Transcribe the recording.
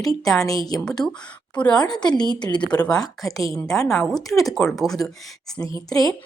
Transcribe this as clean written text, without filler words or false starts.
ನೀಡಿದ್ದಾನೆ ಎಂಬುದು ಪುರಾಣದಲ್ಲಿ ತಿಳಿದುಬರುವ ಕಥೆಯಿಂದ ನಾವು ತಿಳಿದುಕೊಳ್ಳಬಹುದು. ಸ್ನೇಹಿತರೆ.